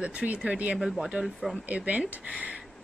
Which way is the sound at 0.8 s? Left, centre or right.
Centre.